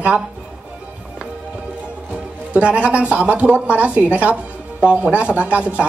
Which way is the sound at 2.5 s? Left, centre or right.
Right.